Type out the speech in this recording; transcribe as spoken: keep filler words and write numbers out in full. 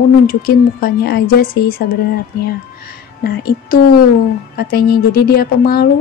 Nunjukin mukanya aja sih sebenarnya. Nah itu katanya, jadi dia pemalu.